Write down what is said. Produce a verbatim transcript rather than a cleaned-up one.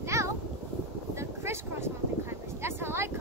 Now, the crisscross mountain climbers. That's how I